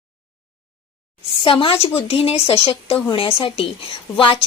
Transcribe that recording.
समाजबुद्धीने सशक्त होण्यासाठी वाचन.